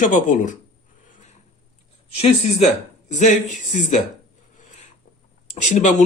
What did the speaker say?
Kebap olur. Şey sizde. Zevk sizde. Şimdi ben bunu